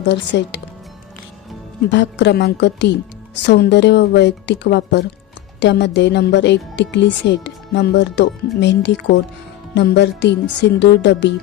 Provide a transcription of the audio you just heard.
Set. भाग क्रमांक 3, सौंदर्य व वैयक्तिक वापर. त्यामध्ये नंबर 1 टिकली सेट, नंबर 2 मेहंदी कोन, नंबर 3 सिंदूर डबी.